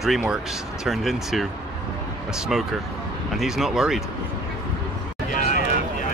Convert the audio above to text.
DreamWorks turned into a smoker, and he's not worried.